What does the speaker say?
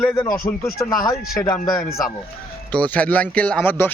যেন অসন্তুষ্ট না হয় সেটা আমি চাবো। তো সাইদুল আঙ্কেল, আমার।